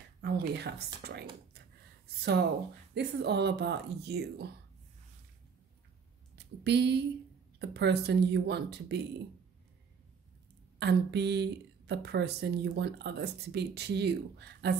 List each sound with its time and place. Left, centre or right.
0.2 s speech: right
6.3 s speech: right
10.8 s speech: right